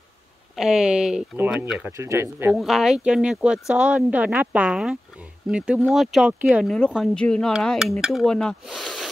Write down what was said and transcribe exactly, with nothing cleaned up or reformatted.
Ê cũng cũng cái cho nên qua cho đó nát bà. Nè tôi mua cho kia nè lúc còn dư nó đó, nè tôi mua nó.